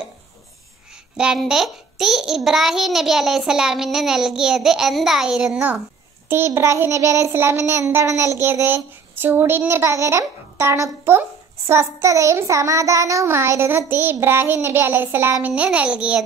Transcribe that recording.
2. തീ ഇബ്രാഹിം നബി അലൈഹിസ്സലാമിന് നൽകിയത് എന്തായിരുന്നു? തീ ഇബ്രാഹിം നബി അലൈഹിസ്സലാമിന് എന്താണ് നൽകിയത്? ചൂടിന് പകരം തണുപ്പും സ്വസ്ഥതയും സമാധാനവുമായിരുന്നു തീ ഇബ്രാഹിം നബി അലൈഹിസ്സലാമിന് നൽകിയത്.